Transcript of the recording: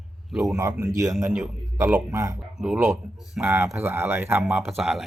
รูน็อตมันเยื้องกันอยู่ ตลกมาก ดูโหลดมาภาษาอะไรทำมาภาษาอะไร